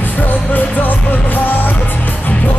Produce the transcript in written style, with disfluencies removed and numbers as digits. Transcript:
Veld me dat mijn hart.